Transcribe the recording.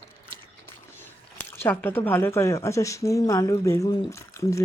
শাকটা তো ভালোই করে। আচ্ছা, শিম, আলু, বেগুন।